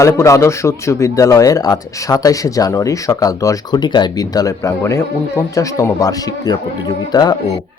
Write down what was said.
আলেপুর আদর্শ উচ্চ বিদ্যালয়ের আজ 27শে জানুয়ারি সকাল 10 ঘটিকায় বিদ্যালয় প্রাঙ্গণে 49তম বার্ষিক ক্রীড়া প্রতিযোগিতা ও